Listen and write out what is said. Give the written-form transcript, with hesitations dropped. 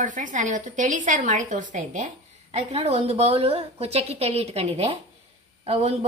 ನೋಡಿ ಫ್ರೆಂಡ್ಸ್, ನಾನಿವತ್ತು ತಿಳಿ ಸಾರು ಮಾಡಿ ತೋರಿಸ್ತಾ ಇದ್ದೆ. ಅದಕ್ಕೆ ನೋಡಿ ಒಂದು ಬೌಲು ಕೊಚ್ಚಕ್ಕಿ ತೆಳಿ ಇಟ್ಕೊಂಡಿದ್ದೆ, ಒಂದು.